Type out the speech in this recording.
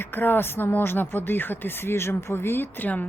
Прекрасно можна подихати свіжим повітрям.